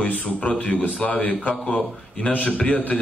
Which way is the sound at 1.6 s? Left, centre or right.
Left.